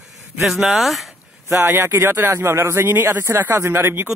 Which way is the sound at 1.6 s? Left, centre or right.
Right.